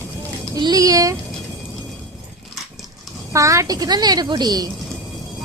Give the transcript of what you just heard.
இல்லையே, பாட்டிக்கு தானே எடுபுடி.